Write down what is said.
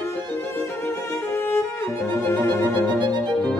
(no speech)